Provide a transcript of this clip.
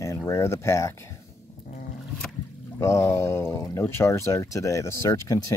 And rare the pack. Oh, no Charizard today. The search continues.